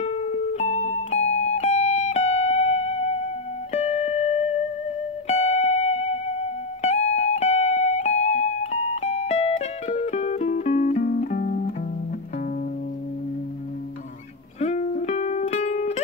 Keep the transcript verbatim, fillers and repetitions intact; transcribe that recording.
(no speech)